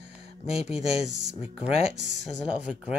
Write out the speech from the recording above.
Maybe there's regrets. There's a lot of regret.